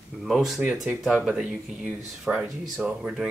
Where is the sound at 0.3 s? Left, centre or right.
Centre.